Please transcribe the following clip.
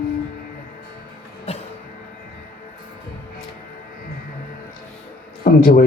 आमचे.